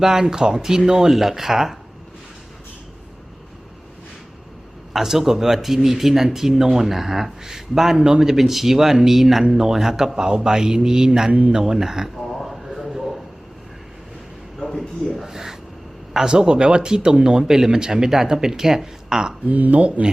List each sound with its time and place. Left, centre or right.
0.0 s speech: centre
4.9 s speech: centre
11.3 s speech: right
11.5 s speech: centre
12.5 s a sound: centre
14.6 s a sound: centre
15.1 s a sound: centre
16.1 s speech: centre
19.5 s speech: right